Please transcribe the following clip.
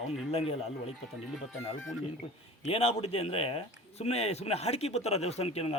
ಅವ್ನು ನಿಲ್ಲಂಗೆ ಇಲ್ಲ, ಅಲ್ಲಿ ಒಳಗೆ ಬರ್ತಾನೆ, ಇಲ್ಲಿ ಬರ್ತಾನೆ, ಅಲ್ಲಿ ಕೂಲಿ ಇಲ್ಲಿ ಕೂಲಿ. ಏನಾಗ್ಬಿಟ್ಟಿದೆ ಅಂದರೆ ಸುಮ್ಮನೆ ಸುಮ್ಮನೆ ಹಾಡ್ಕಿ ಬರ್ತಾರೆ ದೇವಸ್ಥಾನಕ್ಕೆ. ನಂಗೆ.